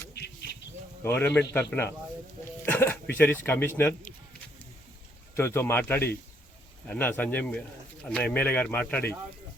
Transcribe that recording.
Government తరఫున fisheries commissioner తో మాట్లాడి, అన్న సంజయ్ అన్న ఎమ్మెల్యే గారు మాట్లాడి.